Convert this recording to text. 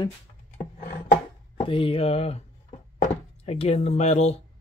The again, the metal.